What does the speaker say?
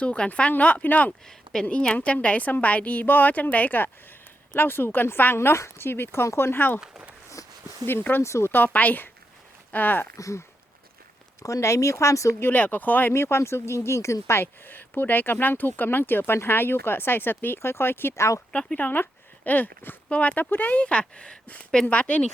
สู่กันฟังเนาะพี่น้อง เป็นอีหยังจังใดสำบายดีบ่จังใดก็ เล่าสู่กันฟังเนาะชีวิตของคนเฮา ดิ้นรนสู่ต่อไป คนใดมีความสุขอยู่แล้วก็ขอให้มีความสุขยิ่งยิ่งขึ้นไป ผู้ใดกำลังทุกข์กำลังเจอปัญหาอยู่ก็ใส่สติค่อยๆคิดเอาเนาะพี่น้องเนาะเออบ่ว่าแต่ผู้ใดค่ะ เป็นหวัดได้นี่